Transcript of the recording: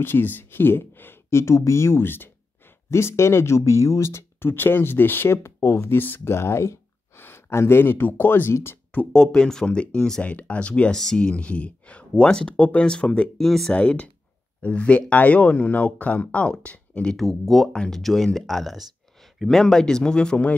Which is here, it will be used. This energy will be used to change the shape of this guy, and then it will cause it to open from the inside, as we are seeing here. Once it opens from the inside, the ion will now come out and it will go and join the others. Remember, it is moving from where